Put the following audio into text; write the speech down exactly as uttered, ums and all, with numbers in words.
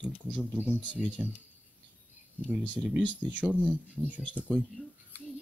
Только уже в другом цвете. Были серебристые, черные. Ну, сейчас такой.